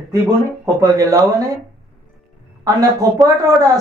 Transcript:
තිබුණේ කොපර්ගේ ලවණය. අන්න කොපර්ට වඩා.